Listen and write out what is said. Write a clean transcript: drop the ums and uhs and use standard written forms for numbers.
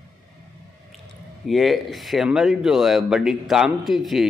ये सेमल जो है बड़ी काम की चीज़।